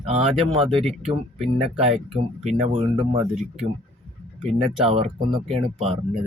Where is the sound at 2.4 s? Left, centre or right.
Right.